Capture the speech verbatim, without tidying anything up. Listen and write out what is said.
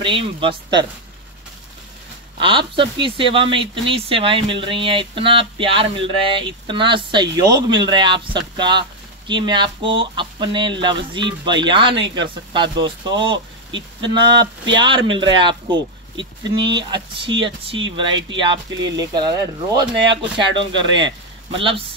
प्रेम वस्त्र। आप सबकी सेवा में इतनी सेवाएं मिल रही हैं, इतना प्यार मिल रहा है, इतना सहयोग मिल रहा है आप सबका कि मैं आपको अपने लफ्जी बयान नहीं कर सकता दोस्तों। इतना प्यार मिल रहा है आपको, इतनी अच्छी अच्छी वैरायटी आपके लिए लेकर आ रहे हैं, रोज नया कुछ ऐड ऑन कर रहे हैं। मतलब।